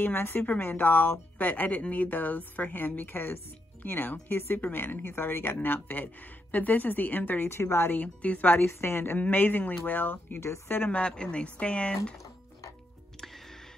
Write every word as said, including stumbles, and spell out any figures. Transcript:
My Superman doll, but I didn't need those for him because, you know, he's Superman and he's already got an outfit. But this is the M thirty-two body. These bodies stand amazingly well. You just set them up and they stand.